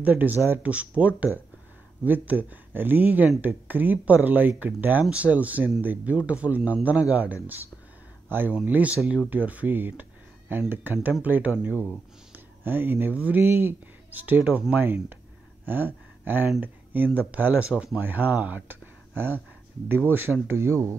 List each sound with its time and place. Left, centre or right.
0.0 s speech: right
14.4 s speech: centre
15.6 s a sound: right
16.6 s speech: right